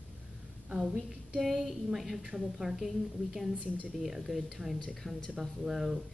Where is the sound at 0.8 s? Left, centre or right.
Centre.